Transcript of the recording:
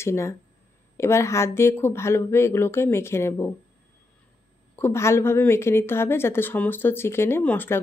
না। এবার হাত দিয়ে খুব ভালোভাবে এগুলোকে মেখে নেব। খুব ভালোভাবে মেখে নিতে হবে যাতে সমস্ত চিকেনে মশলা।